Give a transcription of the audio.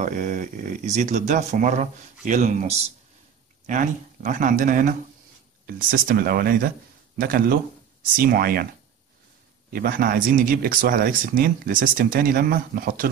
يزيد للضعف ومرة يقل للنص. يعني لو إحنا عندنا هنا ال system الأولاني ده كان له C معينة، يبقى إحنا عايزين نجيب X 1 على X 2 ل system تاني لما نحط.